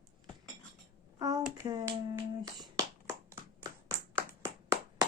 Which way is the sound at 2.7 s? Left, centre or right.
Centre.